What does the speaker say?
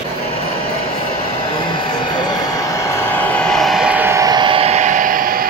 (no speech)